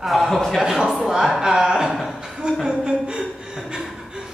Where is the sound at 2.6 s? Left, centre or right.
Centre.